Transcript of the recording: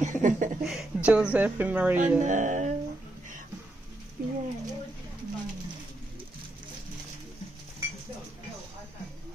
Joseph and Maria. I know. Yeah.